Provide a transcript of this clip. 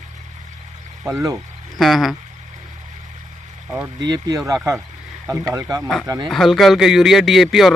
पल्लो। हाँ हाँ। और DAP और राखड़ हल्का हल्का मात्रा में, हल्का हल्का यूरिया, DAP और।